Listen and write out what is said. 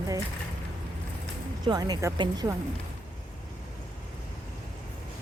เลย ช่วงนี้ก็เป็นช่วง